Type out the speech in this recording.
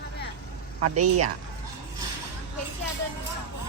ฮอดดี้อ่ะ เห็นแกเดินอยู่สองคน